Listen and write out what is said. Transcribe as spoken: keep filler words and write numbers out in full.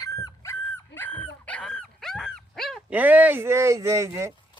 এই যে এই যে এই যে।